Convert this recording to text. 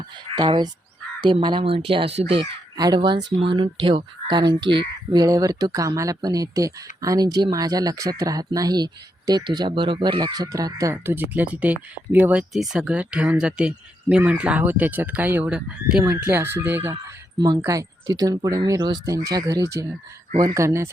त्यावेळेस ते मला म्हटले, असू दे, ॲडव्हान्स म्हणून ठेव, कारण की वेळेवर तू कामाला पण येते आणि जे माझ्या लक्षात राहत नाही ते तुझ्याबरोबर लक्षात राहतं. तू जिथल्या तिथे व्यवस्थित सगळं ठेवून जाते. मी म्हटलं, अहो त्याच्यात काय एवढं? ते म्हटले, असू दे गं. मग काय, तिथून पुढे मी रोज त्यांच्या घरी जेवण करण्यासाठी.